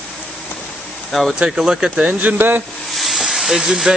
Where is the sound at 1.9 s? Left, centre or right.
Right.